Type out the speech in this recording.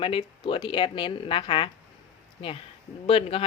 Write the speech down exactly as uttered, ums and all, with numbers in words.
ไม่ได้ตัวที่แอดเน้นนะคะ เนี่ยเบิ้ลก็